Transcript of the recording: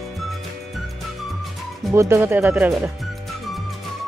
बुद्धको त यतातिर गयो।